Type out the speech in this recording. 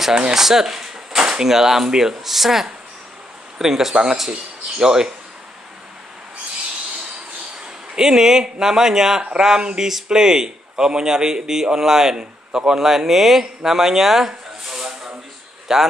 Misalnya set, tinggal ambil, seret. Ringkes banget sih. Yo. Ini namanya RAM display. Kalau mau nyari di online, toko online nih namanya.